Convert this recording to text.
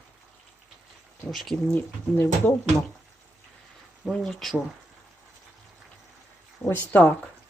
Трошки мені невдобно, ну нічого. Ось так.